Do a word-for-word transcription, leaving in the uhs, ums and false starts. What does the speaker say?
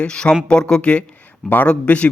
সম্পর্ককে ভারত বেশি।